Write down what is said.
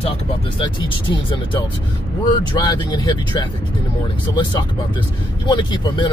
Talk about this. I teach teens and adults. We're driving in heavy traffic in the morning, so let's talk about this. You want to keep a minimum.